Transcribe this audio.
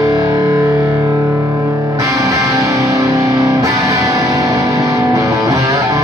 (no speech)